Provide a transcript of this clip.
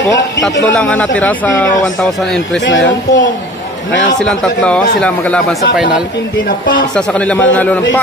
Po, tatlo lang ang natira sa 1,000 entries na yan. Ayan silang tatlo, sila maglalaban sa final. Isa sa kanila mananalo ng